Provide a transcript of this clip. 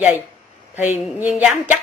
Gì thì Nhiên dám chắc.